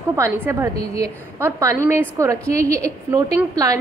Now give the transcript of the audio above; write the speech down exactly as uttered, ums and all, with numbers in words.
को पानी से भर दीजिए और पानी में इसको रखिए। ये एक फ्लोटिंग प्लांट।